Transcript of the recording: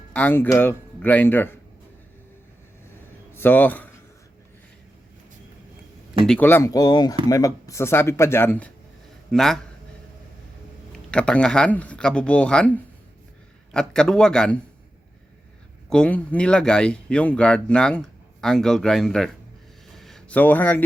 Angle grinder. So, hindi ko alam kung may magsasabi pa dyan na katangahan, kabobohan, at kaduwagan kung nilagay yung guard ng angle grinder. So, hanggang